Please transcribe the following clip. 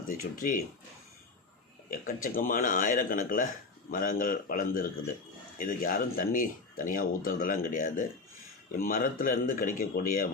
சுற்றி எக்கச்சக்கமான ஆயிரக்கணக்கில் மரங்கள் வளர்ந்து இருக்குது. இதுக்கு யாரும் தண்ணி தனியாக ஊற்றுறதெல்லாம் கிடையாது. இம்மரத்துலேருந்து கிடைக்கக்கூடிய.